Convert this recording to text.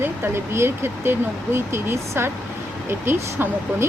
তাহলে বি এর ক্ষেত্রে 90, 30, 60, এটি সমকোণী।